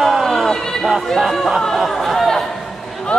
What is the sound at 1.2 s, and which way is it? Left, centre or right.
Chatter, centre.